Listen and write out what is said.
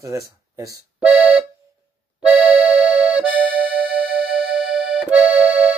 Esta es esa, es.